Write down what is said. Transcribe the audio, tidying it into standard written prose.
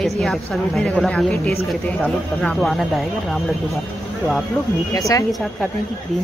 ये आप सरोजनी नगर में आके टेस्ट करते हैं डालो तभी तो आनंद आएगा राम लड्डू का। तो आप लोग मीठी चटनी के साथ खाते हैं कि क्रीम?